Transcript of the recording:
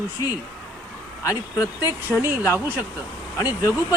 दिवशी आणि प्रत्येक क्षणी लागू शकतं आणि जगू पण.